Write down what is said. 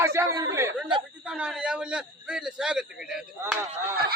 சேகம் இருக்குல்லையே. ரெண்டா பிட்டு தான் நான் ஏன் வீட்டுல சேகத்து கிடையாது.